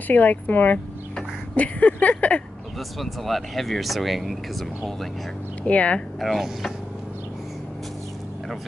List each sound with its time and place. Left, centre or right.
0.1 s speech: left
3.0 s speech: centre
5.6 s speech: left
6.1 s speech: centre